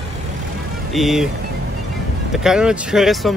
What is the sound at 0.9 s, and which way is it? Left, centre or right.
Speech, centre.